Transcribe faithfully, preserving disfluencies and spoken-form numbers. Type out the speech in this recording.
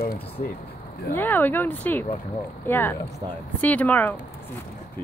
Going to sleep. Yeah, we're going to sleep. Rock and roll. Yeah. Style. See you tomorrow.